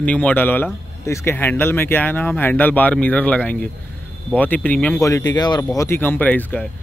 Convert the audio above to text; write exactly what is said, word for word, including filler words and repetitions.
New model वाला। तो इसके हैंडल में क्या है ना, हम handle bar mirror लगाएंगे। बहुत ही प्रीमियम क्वालिटी का है और बहुत ही कम प्राइस का है।